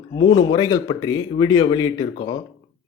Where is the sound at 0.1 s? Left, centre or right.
Centre.